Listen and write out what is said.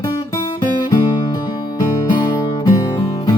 (no speech)